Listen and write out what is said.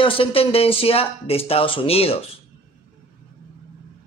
En tendencia de Estados Unidos.